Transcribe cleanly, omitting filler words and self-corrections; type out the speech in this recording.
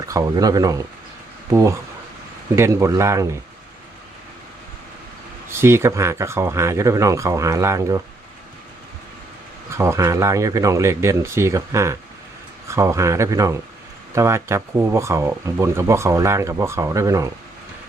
เขาอยู่เนาะพี่น้อง ปูเด่นบนล่างนี่4กับ5กับเขาหาอยู่เด้อพี่น้องเขาหาล่างอยู่ เขาหาล่างอยู่พี่น้องเลขเด่น4กับ5เขาหาได้อพี่น้อง แต่ว่าจับคู่บ่เขาบนกับบ่เขาล่างกับบ่เขาได้อพี่น้อง